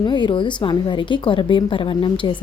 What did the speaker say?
ఈరోజు స్వామివారికి కొర్రబియ్యం పరమాన్నం చేశాను.